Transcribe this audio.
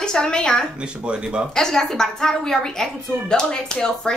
It's Charlamagne. It's your boy Debo. As you guys see by the title, we are reacting to XXL Fresh.